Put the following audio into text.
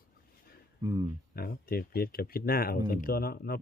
เอา ถืกผิดก็พิจารณาเอา ซั่นตั๊วเนาะ เนาะ